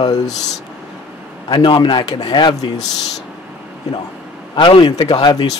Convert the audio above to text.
Because I know I'm not going to have these, you know, I don't even think I'll have these.